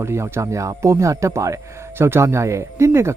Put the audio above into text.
ယောက်ျားများပေါ်များတတ်ပါတယ်။ယောက်ျားများရဲ့နှစ်နှစ်က